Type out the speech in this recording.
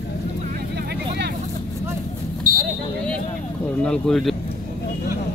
কৰ্ণাল কৰি।